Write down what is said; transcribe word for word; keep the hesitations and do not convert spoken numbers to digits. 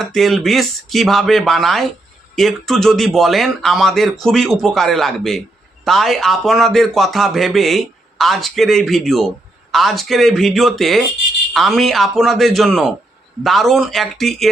তেল বীজ কিভাবে বানায় একটু যদি বলেন, আমাদের খুবই উপকারে লাগবে। তাই আপনাদের কথা ভেবেই আজকের এই ভিডিও। আজকের এই ভিডিওতে আমি আপনাদের জন্য দারুণ একটি।